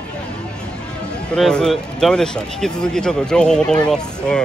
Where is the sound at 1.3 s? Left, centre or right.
Centre.